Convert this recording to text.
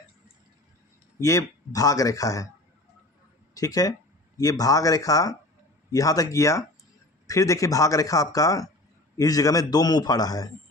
ये भाग रेखा है, ठीक है। ये भाग रेखा यहाँ तक गया, फिर देखिए भाग रेखा आपका इस जगह में दो मुँह फाड़ा है।